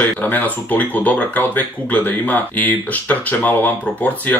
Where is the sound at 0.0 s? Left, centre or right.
Left.